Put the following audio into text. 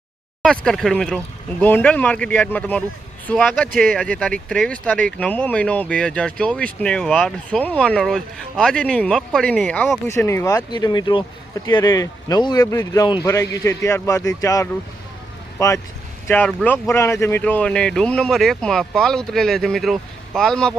નમસ્કાર ખેડૂત મિત્રો, ગોંડલ માર્કેટ યાર્ડમાં તમારું સ્વાગત છે. આજે તારીખ 23 તારીખ, નવમો મહિનો 2024ને વાર સોમવારના રોજ આજની મગફળીની આવક વિશેની વાત કરીએ તો મિત્રો, અત્યારે નવું વેબ્રિજ ગ્રાઉન્ડ ભરાઈ ગયું છે. ત્યારબાદ ચાર પાંચ ચાર બ્લોક ભરાણા છે મિત્રો, અને ડૂમ નંબર 1માં પાલ ઉતરેલા છે મિત્રો. પાલમાં.